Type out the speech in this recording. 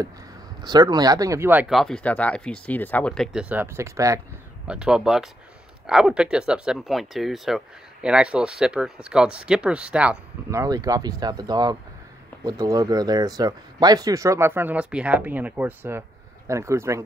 Certainly, I think if you like coffee stouts, if you see this, I would pick this up. 6-pack, like 12 bucks. I would pick this up, 7.2. So a nice little sipper. It's called Skipper's Stout. Gnarly Coffee Stout, the dog with the logo there. So life's too short, my friends. We must be happy. And of course, that includes drinking.